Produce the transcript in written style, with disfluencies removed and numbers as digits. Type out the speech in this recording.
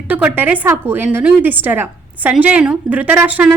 ಬಿಟ್ಟುಕೊಟ್ಟರೆ ಸಾಕು ಎಂದನು ಯುಧಿಷ್ಠಿರ. ಸಂಜಯನು ಧೃತರಾಷ್ಟ್ರನ.